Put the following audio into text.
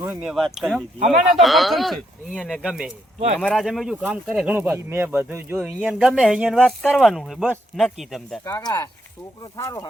મેં વાત કરી લીધી. અમને તો પસંદ છે. અહીંયાને ગમે છે. અમારા જમે જો કામ કરે ઘણું પાછું. ઈ મેં બધું જોયું, અહીંયાને ગમે, અહીંયાને વાત કરવાનું હોય, બસ નક્કી તમતાર. કાકા, છોકરો થારો.